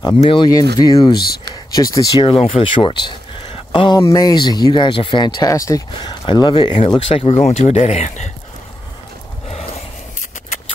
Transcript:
A million views just this year alone for the shorts. Amazing. You guys are fantastic. I love it. And it looks like we're going to a dead end.